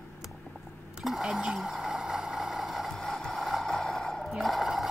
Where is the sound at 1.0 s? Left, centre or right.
Centre.